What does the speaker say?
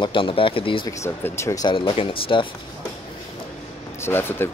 Looked on the back of these because I've been too excited looking at stuff. So that's what they've